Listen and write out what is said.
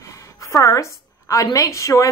First, I'd make sure